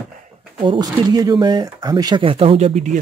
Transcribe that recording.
और उसके लिए जो मैं हमेशा कहता हूँ जब भी डी।